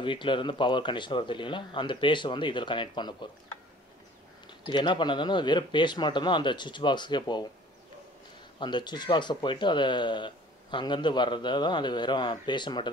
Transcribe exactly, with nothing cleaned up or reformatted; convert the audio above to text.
வீட்டில் இருந்து power connection வருது இல்லைங்களா, அந்த பேஸை வந்து இதில் கனெக்ட் பண்ண போகிறோம். இது என்ன பண்ணுதுன்னா வெறும் பேஸ் மட்டும்தான் அந்த சுவிட்ச் பாக்ஸுக்கே போகும். அந்த சுவிட்ச் பாக்ஸை போயிட்டு அதை அங்கேருந்து வர்றதை தான் அது வெறும் பேஸை மட்டும்.